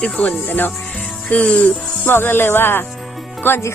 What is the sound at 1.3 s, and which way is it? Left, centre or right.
Speech, left.